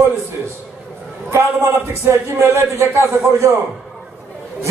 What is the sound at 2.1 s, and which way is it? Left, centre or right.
A man's voice, right.